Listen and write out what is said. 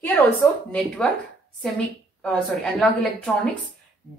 Here also network, analog electronics,